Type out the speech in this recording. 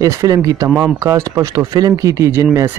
इस फिल्म की तमाम कास्ट पश्तो फिल्म की थी, जिनमें से।